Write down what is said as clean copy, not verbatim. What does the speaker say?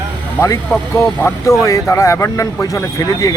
মালিক পক্ষ বাধ্য হয়ে তারা অ্যাবান্ডন পজিশনে ফেলে দিয়ে।